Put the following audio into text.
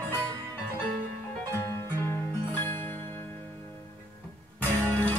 (no speech)